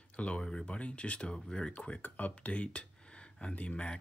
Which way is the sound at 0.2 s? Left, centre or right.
Left.